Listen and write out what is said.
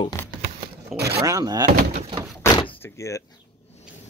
The way around that is to get